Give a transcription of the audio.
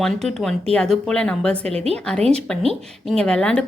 1 to 20 அது போல் numbers எழுதி arrange பண்ணி நீங்கள் விளாண்டு.